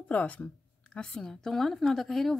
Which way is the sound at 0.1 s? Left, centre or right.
Centre.